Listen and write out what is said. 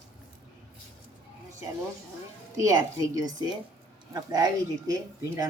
મસાલો હવે તૈયાર થઈ ગયો છે. આપણે આવી રીતે ભીંડા.